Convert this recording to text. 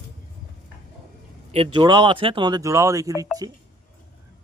এর জোড়াও আছে, তোমাদের জোড়াও দেখিয়ে দিচ্ছি।